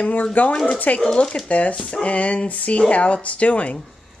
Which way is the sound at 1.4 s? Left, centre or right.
Left.